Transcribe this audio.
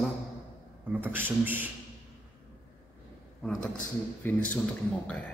ونعطيك الشمس ونعطيك finition، نعطيك الموقع.